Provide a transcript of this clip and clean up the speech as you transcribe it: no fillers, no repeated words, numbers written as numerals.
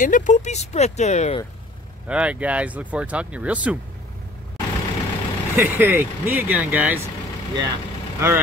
In the poopy spreader. All right, guys, look forward to talking to you real soon. Hey, me again, guys. Yeah. All right.